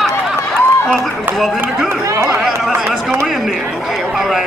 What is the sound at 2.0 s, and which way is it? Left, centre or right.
Speech, right.